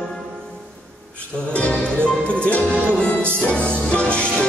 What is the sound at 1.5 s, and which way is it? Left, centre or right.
Music, left.